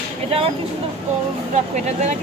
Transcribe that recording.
এটা আবার কি সুন্দর রাখো, এটা নাকি।